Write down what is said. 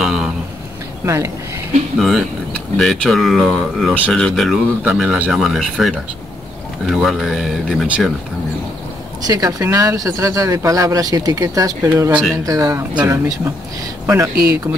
No, no. Vale. No, de hecho, los seres de luz también las llaman esferas, en lugar de dimensiones también. Sí, que al final se trata de palabras y etiquetas, pero realmente da lo mismo. Bueno, y como